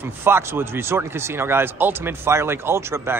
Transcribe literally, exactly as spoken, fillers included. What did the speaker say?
From Foxwoods Resort and Casino, guys. Ultimate Firelink Ultra Bank.